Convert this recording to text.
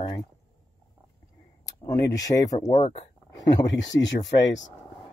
I don't need to shave at work. Nobody sees your face.